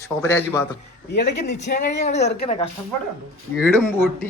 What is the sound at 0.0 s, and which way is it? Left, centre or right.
Speech, centre.